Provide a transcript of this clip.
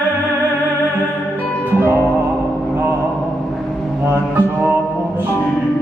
바람 한 점 없이.